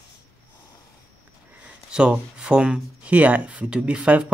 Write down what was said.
So from here it will be 5.